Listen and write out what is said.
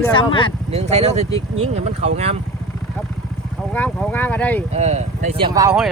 สามารถ หนึ่งใส่หนังสติ๊กยิงให้มันเข้างาม ครับ เขางามเขางามก็ได้ เออใส่เสียงวาวห้อย